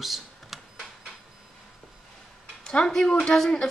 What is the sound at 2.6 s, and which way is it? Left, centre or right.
Speech, centre.